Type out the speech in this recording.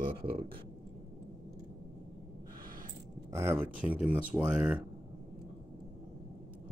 The hook. I have a kink in this wire.